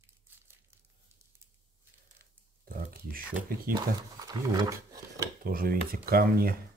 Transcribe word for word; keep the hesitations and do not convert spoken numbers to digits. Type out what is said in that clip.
Так, еще какие-то. И вот тоже, видите, камни.